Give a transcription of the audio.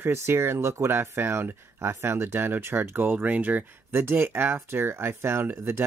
Chris here, and look what I found. I found the Dino Charge Gold Ranger the day after I found the